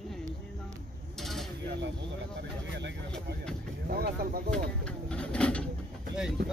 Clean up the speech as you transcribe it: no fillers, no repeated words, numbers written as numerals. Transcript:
Estaba Salvador.